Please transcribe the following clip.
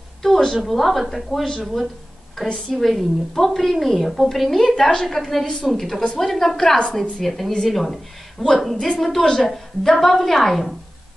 Тоже была вот такой же вот красивой линии. По прямее, так же, как на рисунке, только смотрим, там красный цвет, а не зеленый. Вот, здесь мы тоже добавляем.